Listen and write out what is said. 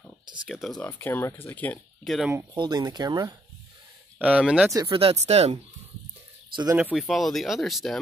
I'll just get those off camera because I can't get them holding the camera. And that's it for that stem. So then if we follow the other stem,